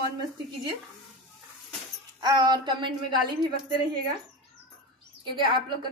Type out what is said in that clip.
मौज मस्ती कीजिए और कमेंट में गाली भी बकते रहिएगा, क्योंकि आप लोग का।